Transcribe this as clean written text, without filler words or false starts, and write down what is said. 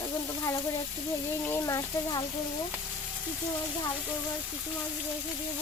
এখন তো ভালো করে একটু ভেজে নিয়ে মাছটা ঝাল করবো। কিছু মাছ ঝাল করবো আর কিছু মাছ রেখে দেবো।